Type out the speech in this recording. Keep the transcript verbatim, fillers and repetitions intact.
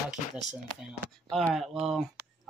I'll keep this in the fan. Alright, well.